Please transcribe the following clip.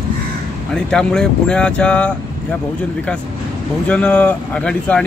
आणि त्यामुळे पुण्याच्या या बहुजन आघाडीचा आणि